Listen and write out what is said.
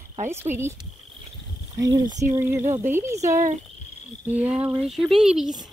Hi, sweetie. I'm going to see where your little babies are. Yeah, where's your babies?